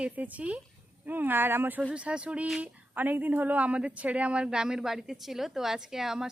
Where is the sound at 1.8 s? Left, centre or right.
Centre.